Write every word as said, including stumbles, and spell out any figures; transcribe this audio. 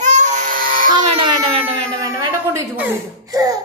ആ, വേണ്ട വേണ്ട വേണ്ട വേണ്ട വേണ്ട വേണ്ട, കൊണ്ടുപോയിക്കോ കൊണ്ടുപോയിക്കോ.